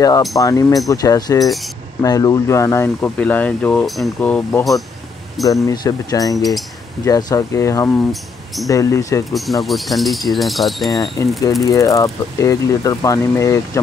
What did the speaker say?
आप पानी में कुछ ऐसे महलूल जो है ना इनको पिलाएं जो इनको बहुत गर्मी से बचाएंगे। जैसा कि हम डेली से कुछ ना कुछ ठंडी चीज़ें खाते हैं, इनके लिए आप 1 लीटर पानी में 1 चम्मच।